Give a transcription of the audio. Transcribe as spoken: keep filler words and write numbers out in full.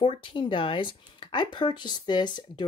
fourteen dies. I purchased this during